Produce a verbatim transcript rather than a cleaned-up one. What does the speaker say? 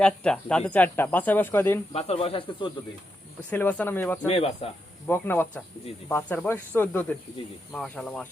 চারটা, দাঁতে চারটা। বাচ্চার বয়স কয়দিন? বাচ্চার বয়স আজকে চোদ্দ দিন। ছেলে বাচ্চা না মেয়ে বাচ্চা? মেয়ে বাচ্চা। বকনা বাচ্চা। জি জি। বাচ্চার বয়স চোদ্দ দিন। জি জি। মাশাআল্লাহ।